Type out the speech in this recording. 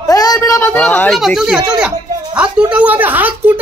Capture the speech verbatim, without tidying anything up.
ए, मेरा मत, मेरा मत, मेरा मत, जल्दी आ, जल्दी आ। हाथ टूटा हुआ है, हाथ टूटा।